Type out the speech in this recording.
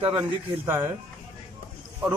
रणजी खेलता है और।